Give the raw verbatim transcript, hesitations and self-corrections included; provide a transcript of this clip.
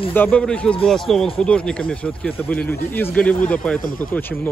Да, Беверли-Хиллз был основан художниками, все-таки это были люди из Голливуда, поэтому тут очень много.